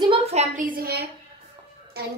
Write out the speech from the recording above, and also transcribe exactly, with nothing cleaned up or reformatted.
Families हैं।